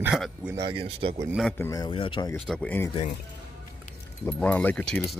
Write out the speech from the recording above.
We're not getting stuck with nothing, man. We're not trying to get stuck with anything. LeBron Laker tee. This is